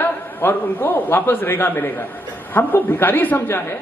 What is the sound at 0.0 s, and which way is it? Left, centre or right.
A man's voice, left.